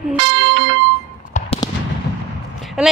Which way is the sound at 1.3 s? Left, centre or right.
Left.